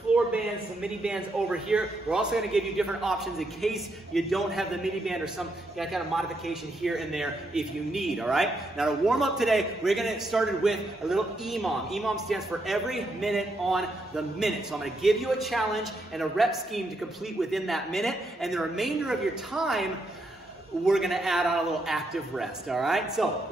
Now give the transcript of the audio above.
Floor bands, some mini bands over here. We're also gonna give you different options in case you don't have the mini band or some kind of modification here and there if you need, all right? Now to warm up today, we're gonna get started with a little EMOM. EMOM stands for every minute on the minute. So I'm gonna give you a challenge and a rep scheme to complete within that minute, and the remainder of your time, we're gonna add on a little active rest, all right? So